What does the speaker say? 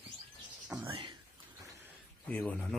Ahí. Y bueno, no.